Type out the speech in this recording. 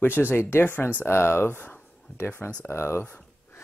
Which is a difference of